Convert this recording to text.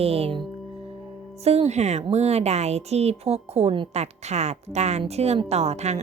ง ซึ่งหากเมื่อใดที่พวกคุณตัดขาดการเชื่อมต่อทาง